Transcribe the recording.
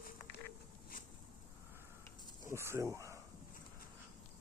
Усім.